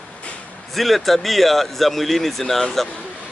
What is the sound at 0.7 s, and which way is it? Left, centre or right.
Speech, centre.